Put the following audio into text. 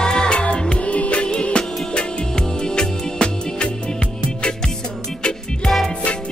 Me. So let's.